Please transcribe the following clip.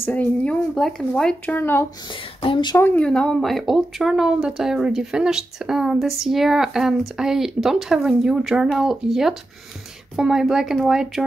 A new black and white journal. I am showing you now my old journal that I already finished this year, and I don't have a new journal yet for my black and white journal.